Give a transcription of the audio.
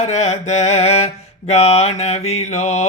கானவிலோ.